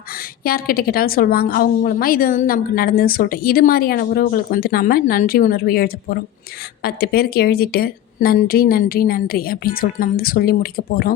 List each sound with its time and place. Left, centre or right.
0.1 s a woman's voice: left